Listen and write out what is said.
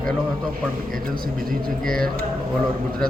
પહેલો હતો, પણ એજન્સી બીજી જગ્યાએ ઓલ ઓવર ગુજરાત.